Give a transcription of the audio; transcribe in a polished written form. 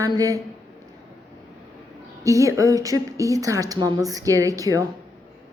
Önemli. İyi ölçüp iyi tartmamız gerekiyor.